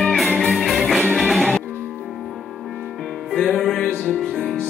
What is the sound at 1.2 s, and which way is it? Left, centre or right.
Music, centre.